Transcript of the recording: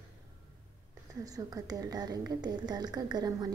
सरसों का तेल डालेंगे। तेल डालकर गर्म होने।